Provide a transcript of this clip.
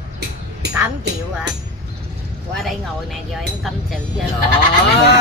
8 triệu ạ. Qua đây ngồi nè, giờ em tâm sự cho. Đó.